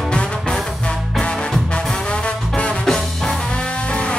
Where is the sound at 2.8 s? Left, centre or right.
Centre.